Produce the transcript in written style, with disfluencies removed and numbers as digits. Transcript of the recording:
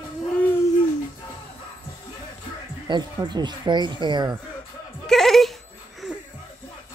Let's put the straight hair. Okay.